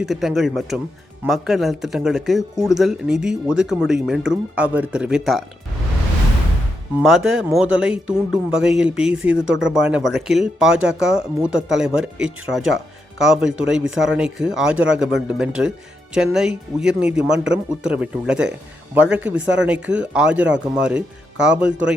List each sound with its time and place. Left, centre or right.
0.0 s speech: centre
7.3 s speech: centre